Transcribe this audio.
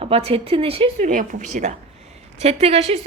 봐봐, Z는 실수래요. 봅시다. Z가 실수.